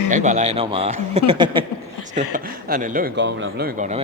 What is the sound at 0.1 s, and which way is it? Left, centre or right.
Speech, centre.